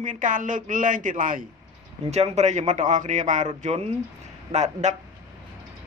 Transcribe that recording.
មានការលើកលែងទៀតឡើយ។ អញ្ចឹងប្រិយមិត្តទាំងអស់គ្នា បាទ រថយន្តដែលដឹក